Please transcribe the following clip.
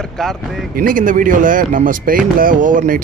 கார்த்திக். இன்னைக்கு இந்த வீடியோவில் நம்ம ஸ்பெயினில் ஓவர் நைட்.